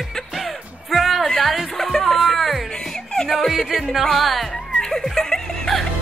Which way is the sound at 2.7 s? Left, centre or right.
Centre.